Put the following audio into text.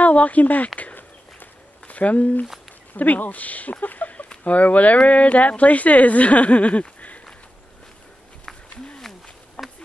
Walking back from the beach or whatever that place is.